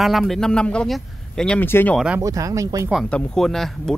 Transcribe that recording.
5 đến 5 năm các bác nhé. Thì anh em mình chia nhỏ ra mỗi tháng anh quanh khoảng tầm khuôn 4.